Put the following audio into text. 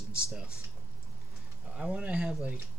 And stuff. I want to have like